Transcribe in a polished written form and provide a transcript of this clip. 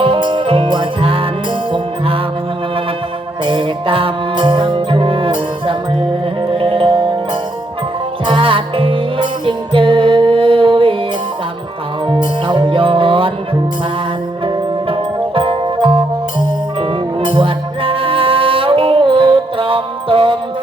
ตัวฉันคงทำแต่กรรมซ้ำอยู่เสมอ ชาตินี้จึงเจอเวรกรรมเก่าเข้าย้อนผูกพัน ปวดร้าวตรอมตรม